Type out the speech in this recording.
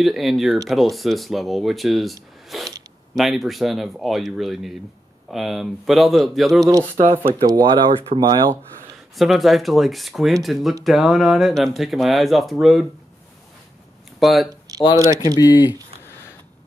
And your pedal assist level, which is 90% of all you really need. But all the other little stuff, like the watt hours per mile, sometimes I have to like squint and look down on it, and I'm taking my eyes off the road. But a lot of that can be